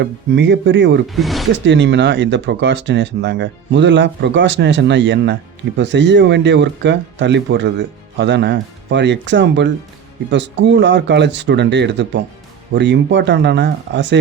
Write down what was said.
மிகப்பெரிய ஒரு பிக்கஸ்ட் எனிமினா இந்த ப்ரொகாஸ்டினேஷன் தாங்க. முதல்ல ப்ரொகாஸ்டினேஷன்னா என்ன? இப்போ செய்ய வேண்டிய ஒர்க்கை தள்ளி போடுறது அதானே. ஃபார் எக்ஸாம்பிள், இப்போ school R college ஸ்டூடெண்ட்டே எடுத்துப்போம். ஒரு இம்பார்ட்டண்ட்டான.